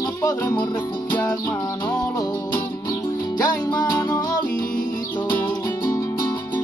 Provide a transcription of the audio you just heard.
Nos podremos refugiar, Manolo, ya y Manolito.